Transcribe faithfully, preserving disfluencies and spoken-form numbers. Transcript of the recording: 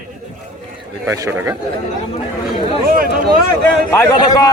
বাইশশো টাকা।